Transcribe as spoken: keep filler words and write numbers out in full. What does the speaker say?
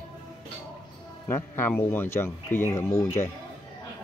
ណាហាមមូមកអញ្ចឹងគឺយើងត្រូវមូអញ្ចេះ។